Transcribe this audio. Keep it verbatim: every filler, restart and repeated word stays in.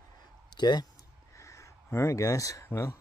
Okay. All right, guys. Well,